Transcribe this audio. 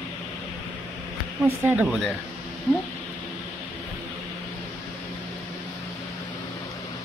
What's that over there? Hmm?